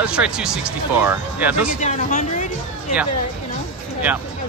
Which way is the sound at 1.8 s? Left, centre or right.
Left.